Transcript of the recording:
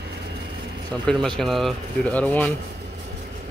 So I'm pretty much gonna do the other one.